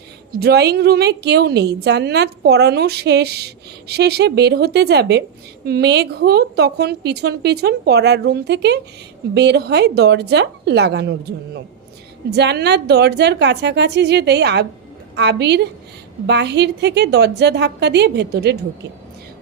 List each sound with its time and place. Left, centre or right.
0.3 s a woman's voice: right